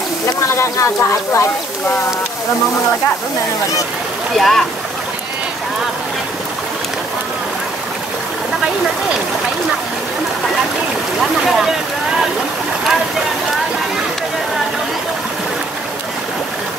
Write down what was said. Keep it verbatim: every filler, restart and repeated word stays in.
Lamang ngagak itu aja. Lamang mangalagak tu nah. Iya. Kita bayi nak ni, bayi nak. Makan ni, lama ya.